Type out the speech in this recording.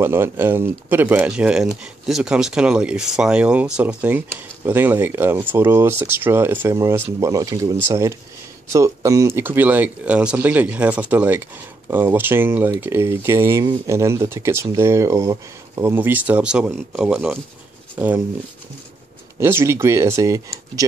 Whatnot, and put it right here, and this becomes kind of like a file sort of thing. But I think like photos, extra ephemeras and whatnot can go inside. So it could be like something that you have after like watching like a game, and then the tickets from there, or movie stubs or whatnot. It's just really great as a